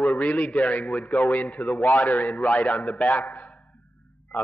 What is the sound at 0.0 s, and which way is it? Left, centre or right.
A man's voice, left.